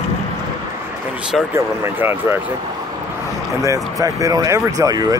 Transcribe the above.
When you start government contracting, and in fact, they don't ever tell you it.